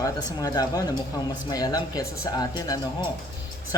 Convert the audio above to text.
Ata sa mga Davao na mukhang mas may alam kesa sa atin, ano ho.